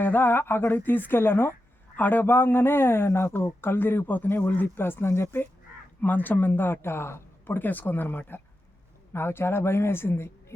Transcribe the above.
కదా, అక్కడికి తీసుకెళ్ళాను. ఆడికి పోగానే నాకు కళ్ళు తిరిగిపోతున్నాయి, ఒళ్ళు తిప్పేస్తుంది అని చెప్పి మంచం మీద అట్టా పుడకేసుకుందనమాట. నాకు చాలా భయం వేసింది.